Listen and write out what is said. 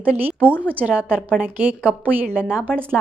ಪೂರ್ವಜರ ತರ್ಪಣಕ್ಕೆ ಕಪ್ಪು ಎಳ್ಳನ್ನ ಬಳಸಲಾಗುತ್ತದೆ.